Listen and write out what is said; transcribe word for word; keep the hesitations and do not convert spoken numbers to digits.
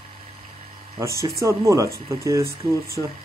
Aż się chce odmulać. To takie jest, kurczę.